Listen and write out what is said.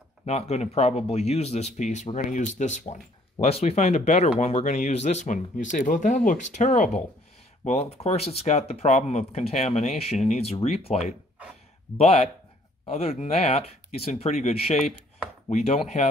Not going to probably use this piece. We're going to use this one. Unless we find a better one, we're going to use this one. You say, well, that looks terrible. Well, of course, it's got the problem of contamination. It needs a replate. But other than that, it's in pretty good shape. We don't have